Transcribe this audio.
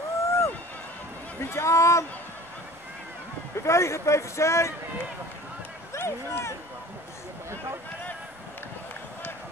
Bied je aan. Bewegen, PVC.